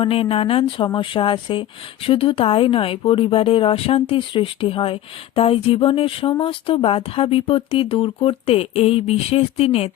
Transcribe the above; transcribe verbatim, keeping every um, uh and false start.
নানান সমস্যা আসে। শুধু তাই নয়, পরিবারের অশান্তি সৃষ্টি হয়। তাই জীবনের সমস্ত বাধা বিপত্তি দূর করতে এই বিশেষ দিনে।